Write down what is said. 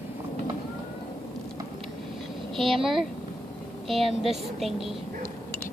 Hammer and this thingy.